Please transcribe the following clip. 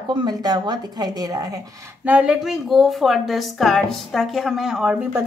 आपको मिलता हुआ दिखाई दे रहा है। Now let me go for this cards ताकि हमें और भी पता।